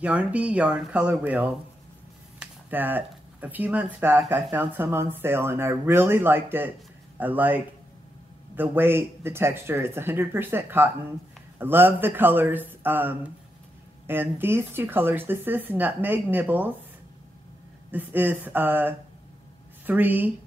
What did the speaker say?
Yarn Bee Yarn color wheel that a few months back I found some on sale and I really liked it. I like the weight, the texture. It's 100% cotton. I love the colors. And these two colors, this is Nutmeg Nibbles. This is 3.